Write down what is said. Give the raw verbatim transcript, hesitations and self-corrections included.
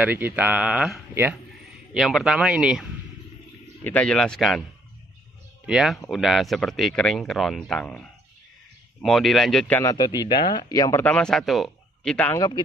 Dari kita ya. Yang pertama ini kita jelaskan. Ya, udah seperti kering kerontang. Mau dilanjutkan atau tidak? Yang pertama satu, kita anggap kita